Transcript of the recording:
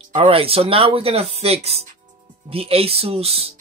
All right, so now we're gonna fix the ASUS.